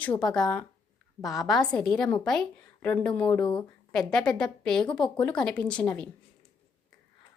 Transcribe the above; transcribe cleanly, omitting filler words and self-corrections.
చూపగా బాబా శరీరముపై 2-3 పెద్ద పెద్ద ప్రేగు పొక్కులు కనిపించినవి.